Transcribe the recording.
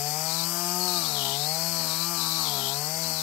(no speech)